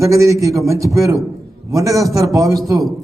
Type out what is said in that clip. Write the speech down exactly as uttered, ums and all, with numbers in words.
నిజంగా దీనికి ఒక మంచి పేరు వన్నె తెస్తారు భావిస్తూ.